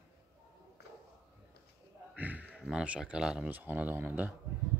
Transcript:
Mana shu akalarimiz xonadonida.